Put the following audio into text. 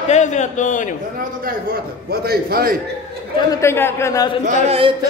Zé Antônio. Canal do Gaivota. Bota aí, fala aí. Você não tem canal, você não sabe. Aí.